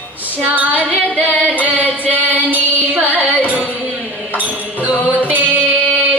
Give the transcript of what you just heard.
ശാരദ രജനി വരുന്നു.